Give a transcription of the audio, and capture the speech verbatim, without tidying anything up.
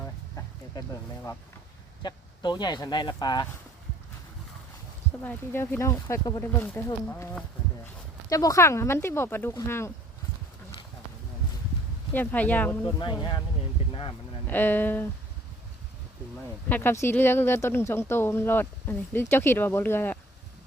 ไปเดี๋ยวไปเบิ่งเลยว่า จักโตใหญ่สันได้ละปลา สบายดีเด้อพี่น้องคอยก็บ่ได้เบิ่งแต่หง อ๋อเดี๋ยว จะบ่ขังอะมันที่บ่ปลาดุกห่าง ยันพายางมัน ต้นไม้งามนี่มันเป็นน้ำมันนั่น เออ ต้นไม้ หากกับสีเรือก็เรือตัวหนึ่งสองตัวมันรอดอันนี้หรือเจ้าคิดว่าบ่เรือละ